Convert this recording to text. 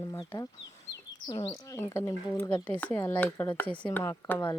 అనమాట. ఇంకా నేను పూలు కట్టేసి అలా ఇక్కడ వచ్చేసి మా అక్క వాళ్ళు.